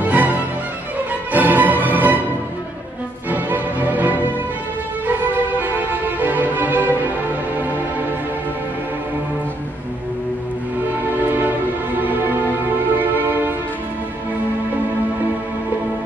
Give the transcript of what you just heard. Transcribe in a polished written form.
(no speech)